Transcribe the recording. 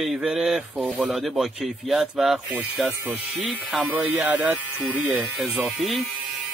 Shaver فوق‌العاده با کیفیت و خوشدست و شیک، همراه یه عدد توری اضافی.